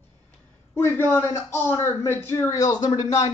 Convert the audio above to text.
We've got an Honored Materials number to 9.